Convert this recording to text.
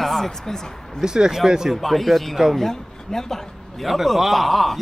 This is expensive. This is expensive compared to cow meat. 200。280。